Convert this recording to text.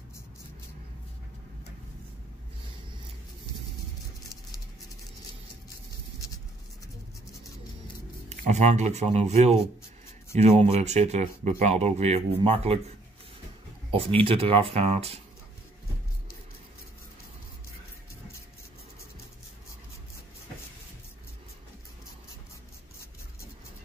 Afhankelijk van hoeveel je eronder hebt zitten, bepaalt ook weer hoe makkelijk of niet het eraf gaat.